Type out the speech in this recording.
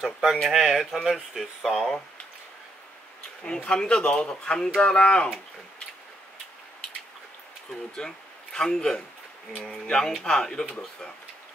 적당히 해. 쳐낼 수도 있어. 감자 넣어서 감자랑 그 뭐지? 당근, 양파 이렇게 넣었어요.